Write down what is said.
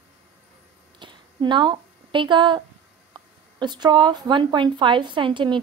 Now take a straw of 1.5 cm.